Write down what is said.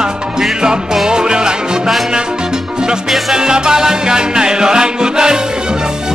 Y la pobre orangutana, los pies en la palangana, el orangután.